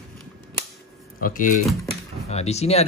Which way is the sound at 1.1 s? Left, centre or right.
Left.